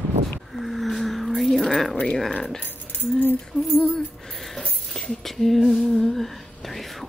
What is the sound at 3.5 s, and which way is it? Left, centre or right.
Music, left.